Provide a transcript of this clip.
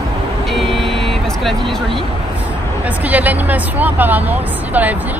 Et parce que la ville est jolie. Parce qu'il y a de l'animation apparemment aussi dans la ville.